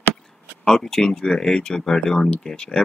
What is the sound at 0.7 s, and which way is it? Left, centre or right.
Speech, centre.